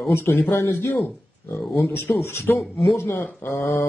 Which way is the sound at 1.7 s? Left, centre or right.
Left.